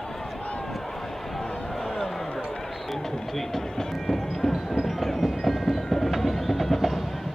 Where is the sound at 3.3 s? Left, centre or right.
Centre.